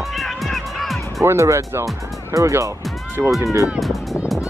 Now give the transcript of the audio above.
We're in the red zone. Here we go. See what we can do.